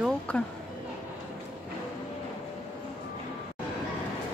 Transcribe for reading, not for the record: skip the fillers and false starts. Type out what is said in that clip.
Елка.